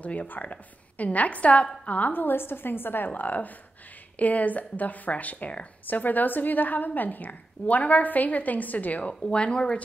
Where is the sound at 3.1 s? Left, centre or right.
Left.